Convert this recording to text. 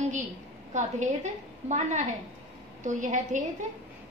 का भेद माना है। तो यह भेद।